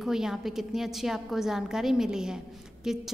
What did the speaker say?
देखो यहाँ पे कितनी अच्छी आपको जानकारी मिली है कि।